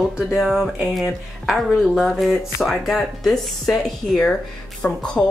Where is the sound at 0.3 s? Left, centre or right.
Centre.